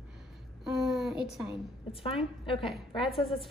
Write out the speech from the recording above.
It's fine. It's fine? Okay, Brad says it's